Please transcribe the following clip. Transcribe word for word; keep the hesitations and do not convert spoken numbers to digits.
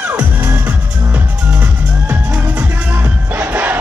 (no speech)